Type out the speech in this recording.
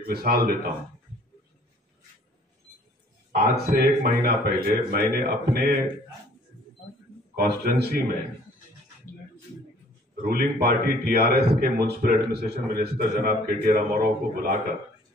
मिसाल देता हूं, आज से एक महीना पहले मैंने अपने कॉन्स्टिट्यूंसी में ruling party TRS के municipal administration minister जनाब केटी रामाराव को बुलाकर।